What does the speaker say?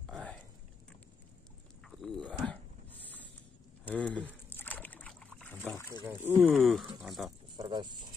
Mantap. Mantap. Besar guys.